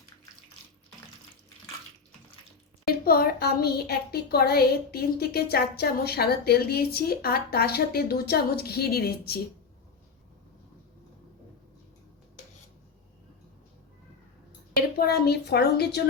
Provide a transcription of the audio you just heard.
এরপর আমি একটি কড়াইয়ে 3 থেকে 4 চামচ সাদা তেল দিয়েছি আর তার সাথে 2 চামচ ঘি দিয়ে দিচ্ছি। এরপর আমি ফড়ঙ্গের জন্য